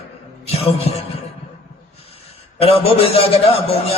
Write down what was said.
ပြောင်းပြန်။ အဲ့တော့ ပုဗ္ဗေစကတပုည